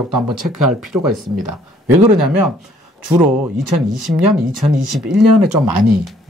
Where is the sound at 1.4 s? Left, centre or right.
Right.